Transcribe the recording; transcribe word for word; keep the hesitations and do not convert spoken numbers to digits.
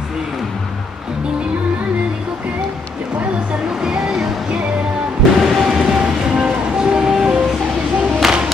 Y mi mamá me dijo que yo puedo hacer lo que yo quiera.